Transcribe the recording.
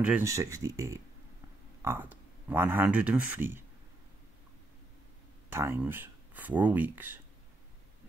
168 add 103 times 4 weeks.